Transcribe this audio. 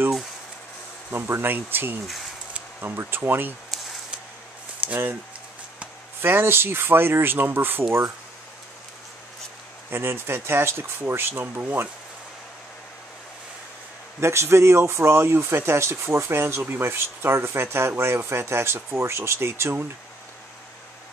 Number 19, number 20, and Fantasy Fighters number 4, and then Fantastic Force number 1. Next video for all you Fantastic Four fans will be my start of when I have a Fantastic Four, so stay tuned.